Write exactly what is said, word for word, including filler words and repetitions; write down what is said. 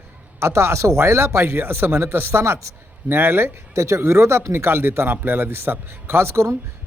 आता असं व्हायला पाहिजे असं म्हणत असतानाच न्यायालय त्याच्या विरोधात निकाल देताना आपल्याला दिसतात. खास करून.